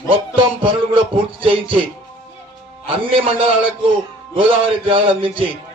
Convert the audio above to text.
మొత్తం పనులు కూడా పూర్తి చేయించి అన్ని మండలాలకు గోదావరి జలాలు అందించి.